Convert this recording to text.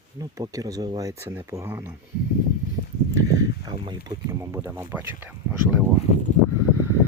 Ну, поки розвивається непогано. А в майбутньому будемо бачити. Можливо,